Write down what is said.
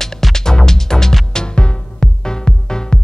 (no speech)